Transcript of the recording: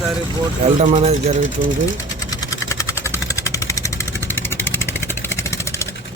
వెళ్ళడం అనేది జరుగుతుంది.